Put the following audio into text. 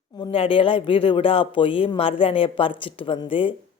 முன்னாடியெல்லாம் வீடு வீடாக போய் மருதாணியை பறிச்சுட்டு வந்து.